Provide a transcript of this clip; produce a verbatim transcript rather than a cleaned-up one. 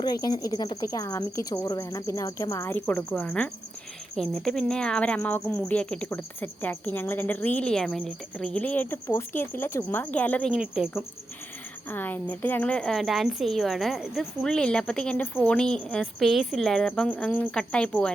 കഴിക്കാൻ ഇരുന്നപ്പോഴത്തേക്ക് ആമിക്ക് ചോറ് വേണം. പിന്നെ അവൾക്ക് ഞാൻ വാരി കൊടുക്കുവാണ്. എന്നിട്ട് പിന്നെ അവരമ്മ അവൾക്ക് മുടിയൊക്കെ കെട്ടി കൊടുത്ത് സെറ്റാക്കി. ഞങ്ങൾ രണ്ട് റീൽ ചെയ്യാൻ വേണ്ടിയിട്ട്, റീൽ ചെയ്തിട്ട് പോസ്റ്റ് ചെയ്യത്തില്ല, ചുമ്മാ ഗാലറി ഇങ്ങനെ ഇട്ടേക്കും. ആ എന്നിട്ട് ഞങ്ങൾ ഡാൻസ് ചെയ്യുവാണ്. ഇത് ഫുള്ളില്ല, അപ്പോഴത്തേക്ക് എന്റെ ഫോണിൽ സ്പേസ് ഇല്ലായിരുന്നു, അപ്പം അങ്ങ് കട്ടായി പോവായിരുന്നു.